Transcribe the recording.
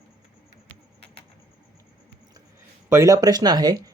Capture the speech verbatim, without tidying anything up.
पहिला प्रश्न आहे.